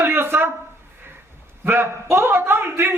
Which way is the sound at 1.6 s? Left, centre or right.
Right.